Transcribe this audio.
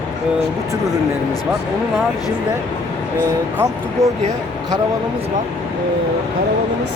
Bu tür ürünlerimiz var. Onun haricinde Camp to Go diye karavanımız var. Karavanımız.